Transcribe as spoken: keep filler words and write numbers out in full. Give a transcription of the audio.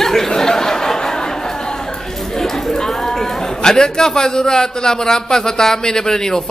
Adakah Fazura telah merampas Fattah Amin daripada Neelofa?